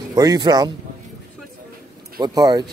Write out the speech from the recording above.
Where are you from? Switzerland. What part?